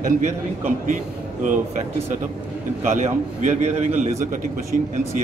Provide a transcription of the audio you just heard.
And we are having complete factory setup in Kaleum, where we are having a laser cutting machine and